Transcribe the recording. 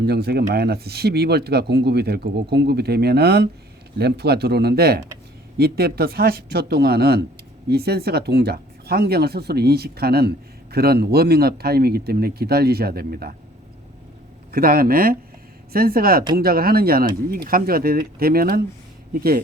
검정색은 마이너스 12V가 공급이 될 거고, 공급이 되면은 램프가 들어오는데 이때부터 40초 동안은 이 센서가 동작, 환경을 스스로 인식하는 그런 워밍업 타임이기 때문에 기다리셔야 됩니다. 그 다음에 센서가 동작을 하는지 안 하는지 이게 감지가 되면은 이렇게.